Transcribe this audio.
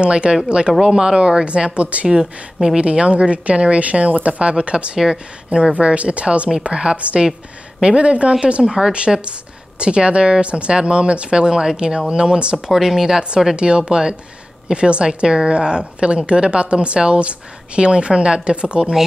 Like a role model or example to maybe the younger generation. With the Five of Cups here in reverse, it tells me perhaps maybe they've gone through some hardships together, some sad moments, feeling like, you know, no one's supporting me, that sort of deal. But it feels like they're feeling good about themselves, healing from that difficult moment.